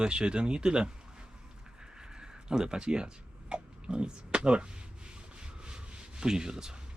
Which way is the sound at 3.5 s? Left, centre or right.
Right.